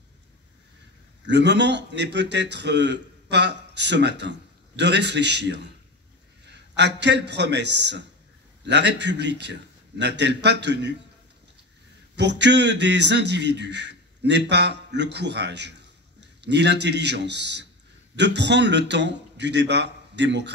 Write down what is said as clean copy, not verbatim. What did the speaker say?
Le moment n'est peut-être pas ce matin de réfléchir à quelle promesse la République n'a-t-elle pas tenue pour que des individus n'aient pas le courage ni l'intelligence de prendre le temps du débat démocratique.